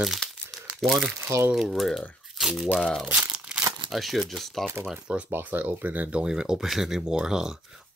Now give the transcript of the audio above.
And one holo rare. Wow. I should just stop on my first box I open and don't even open anymore, huh?